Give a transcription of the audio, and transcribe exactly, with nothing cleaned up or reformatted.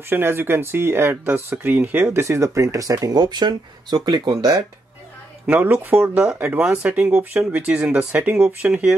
Option, as you can see at the screen here, this is the printer setting option. So click on that. Now look for the advanced setting option, which is in the setting option here.